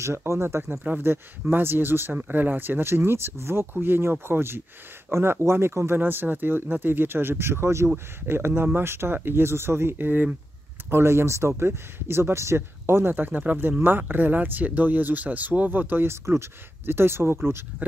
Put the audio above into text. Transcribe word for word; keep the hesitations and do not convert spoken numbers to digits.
Że ona tak naprawdę ma z Jezusem relację. Znaczy nic wokół jej nie obchodzi. Ona łamie konwenanse na tej, na tej wieczerzy. Przychodził, namaszcza Jezusowi olejem stopy i zobaczcie, ona tak naprawdę ma relację do Jezusa. Słowo to jest klucz. To jest słowo klucz.